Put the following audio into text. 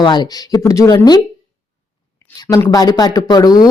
ఇప్పుడు చూడండి, మనకు బాడీ పార్ట్ పొడవు.